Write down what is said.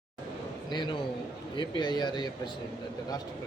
నేను ఏపీఐఆర్ఏ ప్రెసిడెంట్, అంటే రాష్ట్ర.